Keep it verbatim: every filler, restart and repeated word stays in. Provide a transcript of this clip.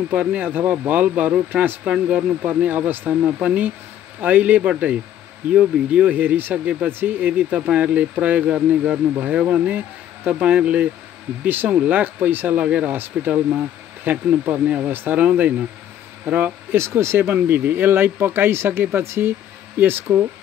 पर्ने अथवा बल्बहरू ट्रान्सप्लान्ट गर्नुपर्ने अवस्थामा पनि अहिलेबाटै यो भिडियो हेरिसकेपछि यदि तपाईहरुले प्रयोग गर्ने गर्नुभयो भने तपाईहरुले बीसौँ लाख पैसा लगेर हस्पिटलमा फ्याँक्नुपर्ने अवस्था रहँदैन। र यसको सेवन विधि, यसलाई पकाइसकेपछि यसको।